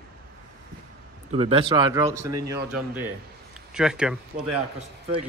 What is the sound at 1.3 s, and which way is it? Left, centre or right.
Speech, centre.